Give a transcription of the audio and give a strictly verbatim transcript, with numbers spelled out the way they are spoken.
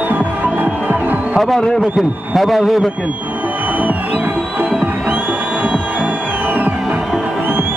Heval rê bikin, heval rê bikin.